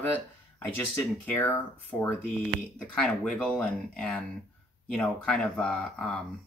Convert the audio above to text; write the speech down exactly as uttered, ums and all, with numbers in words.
It. I just didn't care for the, the kind of wiggle and, and you know, kind of uh, um,